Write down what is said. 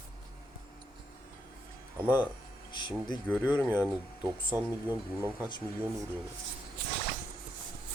Ama şimdi görüyorum yani 90 milyon bilmem kaç milyon vuruyorlar.